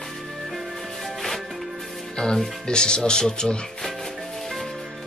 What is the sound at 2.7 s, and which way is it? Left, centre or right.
Speech, left.